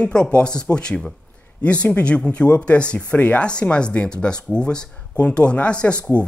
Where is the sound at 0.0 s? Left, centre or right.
Centre.